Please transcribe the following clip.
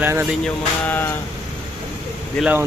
Wala na din yung mga dilaw.